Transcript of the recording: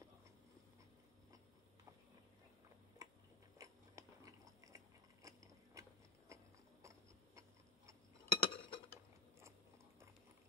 (no speech)